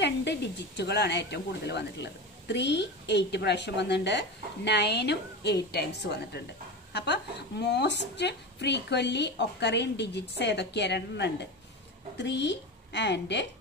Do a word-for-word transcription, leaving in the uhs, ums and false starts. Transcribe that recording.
രണ്ട് ഡിജിറ്റുകളാണ് ഏറ്റവും കൂടുതൽ വന്നിട്ടുള്ളത്. ത്രീ എയ്റ്റ് പ്രാവശ്യം വന്നിട്ടുണ്ട്, നയനും എയ്റ്റ് ടൈംസ് വന്നിട്ടുണ്ട്. അപ്പൊ most frequently occurring digits ഏതൊക്കെയാണ്? രണ്ടെണ്ണുണ്ട്, ത്രീ ആൻഡ്.